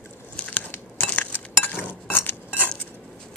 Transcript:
(no speech)